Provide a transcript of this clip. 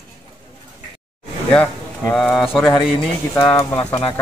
Ya, sore hari ini kita melaksanakan.